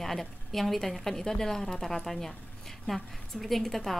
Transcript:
Ada yang ditanyakan itu adalah rata-ratanya. Nah, seperti yang kita tahu,